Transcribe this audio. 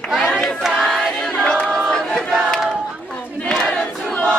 I decided long ago never to.